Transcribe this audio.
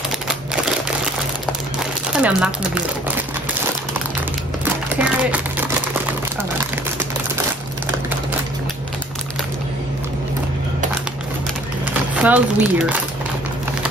I mean, I'm not gonna be able to tear it. Okay. Smells weird.